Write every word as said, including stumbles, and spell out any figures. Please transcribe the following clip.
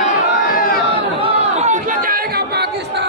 कौन बचाएगा पाकिस्तान?